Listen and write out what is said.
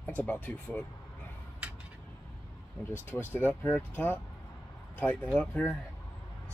That's about 2 foot. And just twist it up here at the top, tighten it up here.